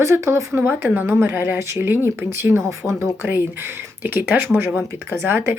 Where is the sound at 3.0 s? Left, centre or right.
Right.